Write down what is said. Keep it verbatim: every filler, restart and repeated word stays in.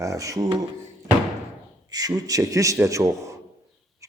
Şu şu çekiç de çok.